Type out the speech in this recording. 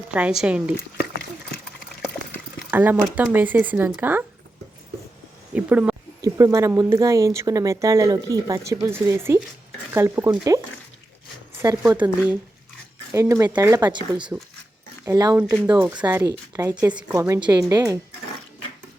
Try చేయండి. అలా మొత్తం వేసేసినాక ఇప్పుడు మనం ముందుగా వేయించుకున్న మెత్తాళ్ళలోకి ఈ పచ్చి పులుసు వేసి కలుపుకుంటే సరిపోతుంది. ఎండు మెత్తాళ్ళ పచ్చి పులుసు ఎలా ఉంటుందో ఒకసారి ట్రై చేసి కామెంట్ చేయండి.